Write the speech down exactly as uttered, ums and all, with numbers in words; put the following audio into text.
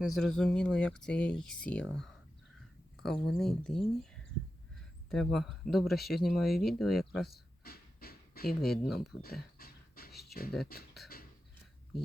Не зрозуміло, як це я їх сіяла. Кавуни й дині. Треба добре, що знімаю відео, якраз і видно буде, що де тут.